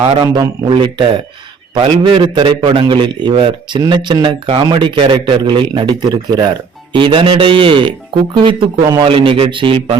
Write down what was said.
ஆரம்பம் உள்ளிட்ட பல்வேறு திரைப்படங்களில் இவர் சின்ன சின்ன காமெடி கேரக்டர்களில் நடித்திருக்கிறார். இதனிடையே குக்கு வித் கோமாளி நிகழ்ச்சியில்